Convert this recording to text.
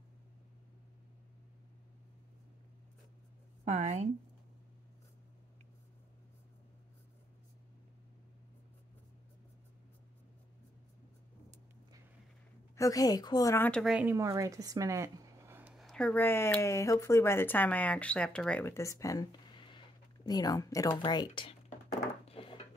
Fine. Okay, cool. I don't have to write anymore right this minute. Hooray. Hopefully by the time I actually have to write with this pen, you know, it'll write.